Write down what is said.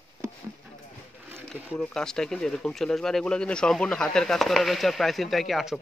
তো পুরো কাজটা কিন্তু এরকম চলে আসবে। আর এগুলো কিন্তু সম্পূর্ণ হাতের কাজ করা রয়েছে। আর প্রাইস কিন্তু একই 800।